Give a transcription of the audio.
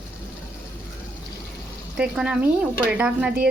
তো এখন আমি উপরে ঢাকনা দিয়ে।